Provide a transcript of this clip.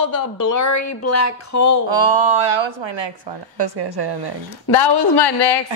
The blurry black hole. Oh, that was my next one. I was going to say that next. That was my next.